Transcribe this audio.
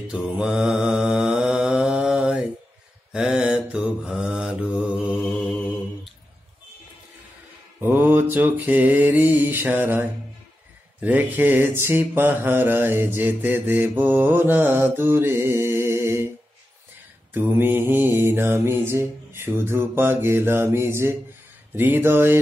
তোমায় এত ভালো। ও চোখের ইশারায় রেখেছি পাহারায়, যেতে দেব না দূরে। তুমিহীন আমি যে শুধু পাগেলামি যে হৃদয়।